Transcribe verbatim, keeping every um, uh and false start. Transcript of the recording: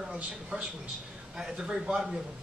I'll just take a press release. Uh, At the very bottom, you have a